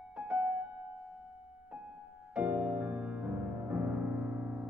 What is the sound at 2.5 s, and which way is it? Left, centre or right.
Music, right.